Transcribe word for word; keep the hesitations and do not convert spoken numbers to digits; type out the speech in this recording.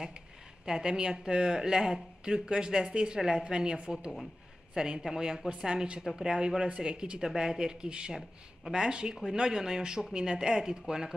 Tehát emiatt lehet trükkös, de ezt észre lehet venni a fotón. Szerintem olyankor számítsatok rá, hogy valószínűleg egy kicsit a beltér kisebb. A másik, hogy nagyon-nagyon sok mindent eltitkolnak.